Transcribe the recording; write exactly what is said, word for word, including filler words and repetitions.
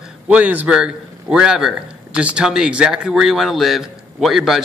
Williamsburg, wherever. Just tell me exactly where you want to live, what your budget.